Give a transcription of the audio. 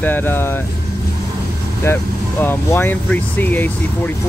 That YM3C AC44.